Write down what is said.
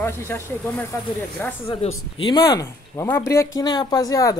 Loja já chegou a mercadoria, graças a Deus. E, mano, vamos abrir aqui, né, rapaziada?